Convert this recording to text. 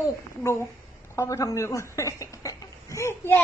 ดูเข้าไปทางนี้ แย่